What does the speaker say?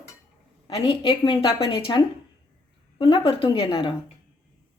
आणि 1 मिनिट आपण हे छान पुन्हा परतून घेणार आहोत.